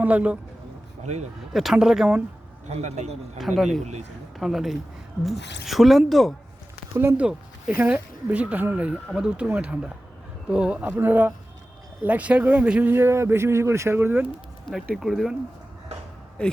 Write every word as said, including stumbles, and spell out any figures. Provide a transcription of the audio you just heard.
লাগলো? ভালোই লাগলো। এ ঠান্ডাটা কেমন? ঠান্ডা নেই। ঠান্ডা নেই। বললেই চলে। ঠান্ডা নেই। শুনলেন তো, শুনলেন তো, এখানে বেশি একটা ঠান্ডা নেই, আমাদের উত্তরবঙ্গে ঠান্ডা। তো আপনারা লাইক শেয়ার করবেন, বেশি বেশি বেশি বেশি করে শেয়ার করে দেবেন, লাইক টেক করে দেবেন। এই।